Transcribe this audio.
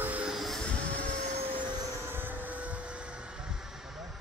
(no speech)